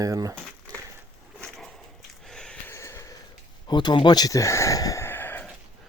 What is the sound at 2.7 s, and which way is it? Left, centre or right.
Snort, left.